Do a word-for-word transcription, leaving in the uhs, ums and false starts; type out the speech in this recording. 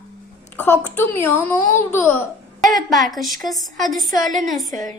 Korktum ya, ne oldu? Evet Baykuş kız, hadi söyle ne söyle.